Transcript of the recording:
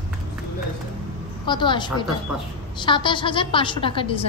কত আসবে এটা? 27,500। 27,500 টাকা ডিজাইন।